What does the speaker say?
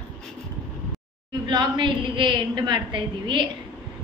ಈ ವ್ಲಾಗ್ನ ಇಲ್ಲಿಗೆ ಎಂಡ್ ಮಾಡ್ತಾ ಇದ್ದೀವಿ.